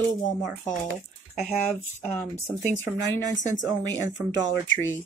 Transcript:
Little Walmart haul. I have some things from 99 cents only and from Dollar Tree.